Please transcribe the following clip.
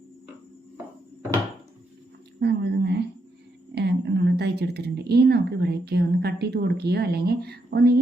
അപ്പോൾ നമ്മളിതിങ്ങനെ നമ്മൾ തയ്ച്ചെടുത്തിട്ടുണ്ട്. ഇനി നമുക്ക് ഇവിടേക്ക് ഒന്ന് കട്ട് ചെയ്ത് കൊടുക്കുകയോ അല്ലെങ്കിൽ ഒന്നുകിൽ.